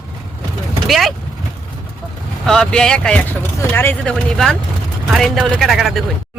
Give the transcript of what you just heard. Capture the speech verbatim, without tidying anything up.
বিয়াই ও বিয়াই একাই একশো, বুঝছুন? আর এই যে দেখুন ইবান, আর এন্দা হলো কেটা কেটা দেখুন।